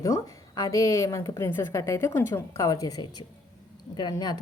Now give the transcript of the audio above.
అదే మనకి princess cut అయితే కొంచెం కవర్ చేసేయచ్చు. ఇక్కడ అన్నీ.